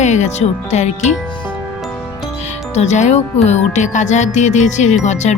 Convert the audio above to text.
হয়ে গেছে উঠতে আর কি। তো যাই হোক, উঠে কাজা দিয়ে দিয়েছি, ঘর ঝাড়।